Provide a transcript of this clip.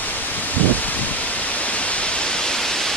(no speech)